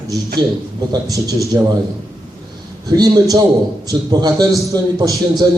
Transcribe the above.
Dziś dzień, bo tak przecież działają. Chylimy czoło przed bohaterstwem i poświęceniem.